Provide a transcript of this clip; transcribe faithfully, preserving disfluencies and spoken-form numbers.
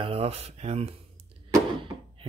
That off, and